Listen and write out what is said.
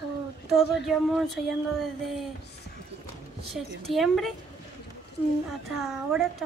Todos llevamos ensayando desde septiembre hasta ahora.